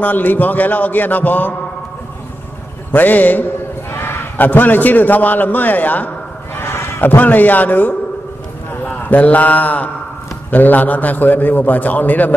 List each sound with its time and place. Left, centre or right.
0.0 s a man's voice: left
2.9 s a man's voice: left
3.9 s a man's voice: left
6.6 s speech: left
8.9 s mantra: left
10.5 s a man's voice: left